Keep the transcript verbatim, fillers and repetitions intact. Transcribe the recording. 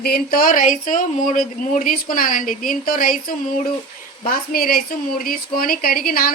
దీంతో రైస్ మూడు మూడు తీసుకున్నానండి. దీంతో రైస్ మూడు, బాస్మతి రైస్ మూడు తీసుకొని కడిగి నాన.